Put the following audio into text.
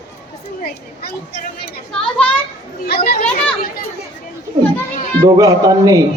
दोघं हातांनी.